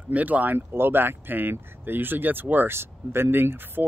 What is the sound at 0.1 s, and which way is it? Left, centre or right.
Speech, right.